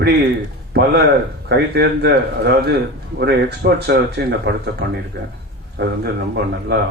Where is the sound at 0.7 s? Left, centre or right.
Right.